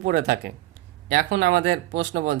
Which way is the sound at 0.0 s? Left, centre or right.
Right.